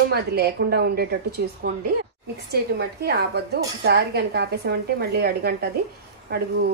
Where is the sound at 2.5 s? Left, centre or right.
Right.